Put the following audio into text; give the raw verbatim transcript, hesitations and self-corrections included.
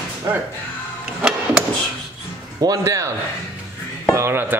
All right. One down. Oh, not down.